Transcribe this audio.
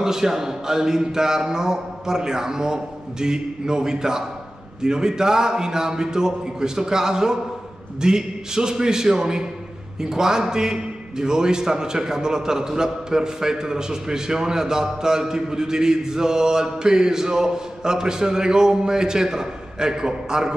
Quando siamo all'interno parliamo di novità in ambito, in questo caso, di sospensioni. In quanti di voi stanno cercando la taratura perfetta della sospensione, adatta al tipo di utilizzo, al peso, alla pressione delle gomme, eccetera. Ecco,